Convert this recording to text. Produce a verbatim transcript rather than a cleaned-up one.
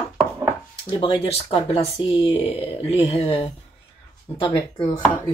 اللي بغى يدير سكر glacé ليه من طبيعة.